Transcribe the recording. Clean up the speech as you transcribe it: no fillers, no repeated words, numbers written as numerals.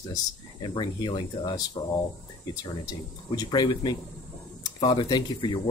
And bring healing to us for all eternity. Would you pray with me? Father, thank you for your word.